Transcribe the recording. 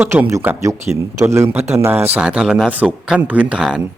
ก็จมอยู่กับยุคหินจนลืมพัฒนาสาธารณสุขขั้นพื้นฐาน